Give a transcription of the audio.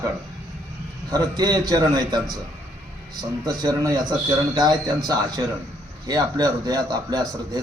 खरं ते चरण आहे त्यांचं. संत चरण, याचा चरण काय? त्यांचं आचरण हे आपल्या हृदयात, आपल्या श्रद्धेत.